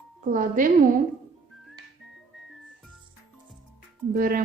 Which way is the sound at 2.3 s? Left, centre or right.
Centre.